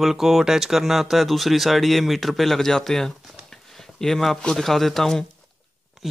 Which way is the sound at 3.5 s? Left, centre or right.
Centre.